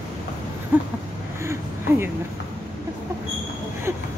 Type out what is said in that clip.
Ayan na.